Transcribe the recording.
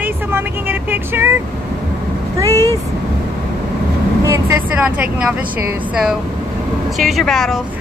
So mommy can get a picture? Please? He insisted on taking off his shoes, so choose your battles.